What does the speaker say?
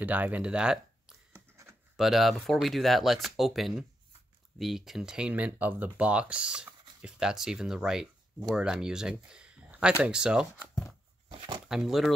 To dive into that. But before we do that, let's open the containment of the box, if that's even the right word I'm using. I think so. I'm literally